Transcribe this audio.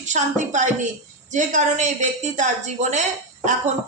শান্তি পায়নি, যে কারণে এই ব্যক্তি তার জীবনে এখন।